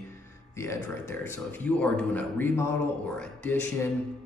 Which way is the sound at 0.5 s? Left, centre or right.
Centre.